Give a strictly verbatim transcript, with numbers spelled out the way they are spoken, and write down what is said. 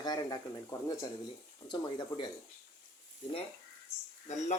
പലഹാരം ഉണ്ടാക്കുന്നുണ്ട് കുറഞ്ഞ ചിലവിൽ. കുറച്ച് മൈദപ്പൊടി അത്, പിന്നെ വെല്ലം.